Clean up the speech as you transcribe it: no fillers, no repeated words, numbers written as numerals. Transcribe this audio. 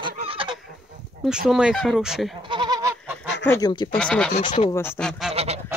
Ну что, мои хорошие, пойдемте посмотрим, что у вас там.